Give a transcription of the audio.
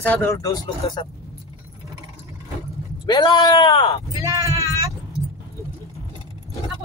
साथ और दोस्त लोग का साथ। बेला। Bela.